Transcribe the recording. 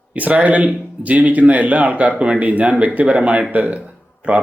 ഇസ്രായേലിൽ ജീവിക്കുന്ന എല്ലാ ആൾക്കാർക്കും വേണ്ടി ഞാൻ വ്യക്തിപരമായിട്ട്.